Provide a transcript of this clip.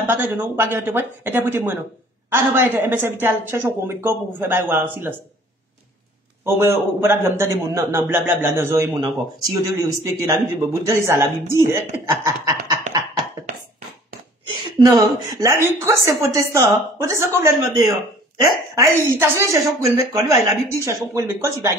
M pa tande non, ou pa gen entèprèt? Entèprete mwen non. Ah non, pa entèprèt, enben sèvitè al chèche yon kwen w met kò w pou w fè bagay ou a an silans. Omwen, ou pa t ap janm tande moun nan blablabla nan zòrèy moun ankò. Si yo te vle respekte Labib, bon, tande sa Labib di. Non, Labib kwense pwotestan an. Pwotestan konplètman deyò. Hein? Ay, ta chèche yon kwen l met kò li, ay, Labib di chèche yon kwen l met kò l, si pa.